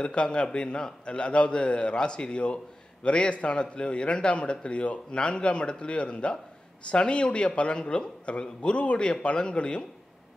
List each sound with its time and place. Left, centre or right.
0.0 s a man's voice: left